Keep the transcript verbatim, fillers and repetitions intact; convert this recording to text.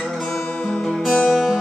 (no speech)